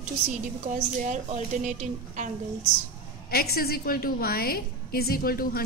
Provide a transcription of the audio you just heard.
To CD because they are alternate in angles. X is equal to Y is equal to